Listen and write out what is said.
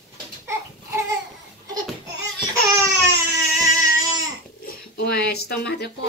Ua tsis tau mag twb quaj.